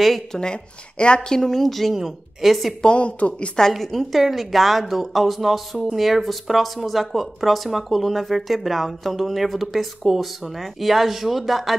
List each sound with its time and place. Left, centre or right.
0.3 s speech: centre
1.4 s speech: centre
2.8 s a woman's voice: left
3.7 s speech: centre